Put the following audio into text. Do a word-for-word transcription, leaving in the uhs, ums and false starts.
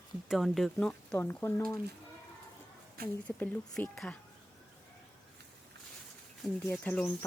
ตอนดึกเนาะตอนคนนอน อันนี้จะเป็นลูกฟิกค่ะ อินเดียถล่ม